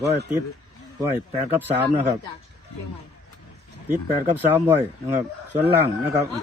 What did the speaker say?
ก็ติดไว้8กับ3นะครับ ติด8กับ3ไว้นะครับ ส่วนล่างนะครับ